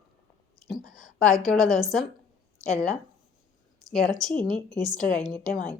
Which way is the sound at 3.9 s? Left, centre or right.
Centre.